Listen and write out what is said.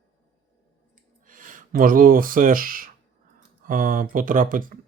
Можливо, все ж потрапить.